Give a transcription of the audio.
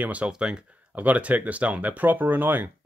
Hear myself think. I've got to take this down. They're proper annoying.